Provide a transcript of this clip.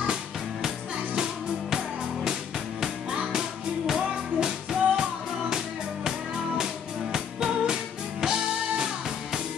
Smashed on the ground. I fucking walk the dog all day round. But with the car.